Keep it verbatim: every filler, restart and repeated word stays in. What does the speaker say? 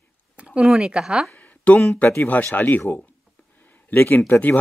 उन्होंने कहा, तुम प्रतिभाशाली हो, लेकिन प्रतिभा।